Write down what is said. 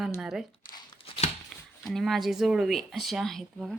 घालणार आहे. आणि माझी जोडवी अशी आहेत बघा.